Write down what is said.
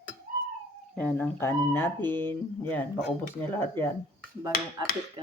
Yan ang kanin natin. Yan, maubos niya lahat yan. Bagong apit.